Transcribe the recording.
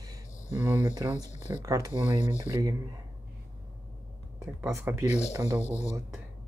Номер транспорта, карта оңаймен төлегенмін. Так, басқа период таңдауға болады.